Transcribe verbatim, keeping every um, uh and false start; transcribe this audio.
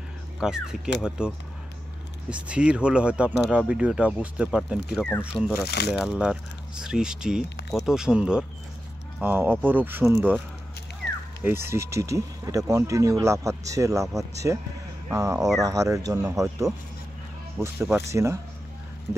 কাছ থেকে হয়তো স্থির হলে হয়তো আপনারা ভিডিওটা বুঝতে পারতেন কীরকম সুন্দর আসলে আল্লাহর সৃষ্টি, কত সুন্দর, অপরূপ সুন্দর এই সৃষ্টিটি। এটা কন্টিনিউ লাফাচ্ছে লাফাচ্ছে ওর আহারের জন্য হয়তো, বুঝতে পারছি না।